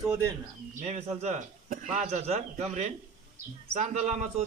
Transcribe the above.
चोदेन मेमे Salja 5000 गमरेन। शान्ता Lama.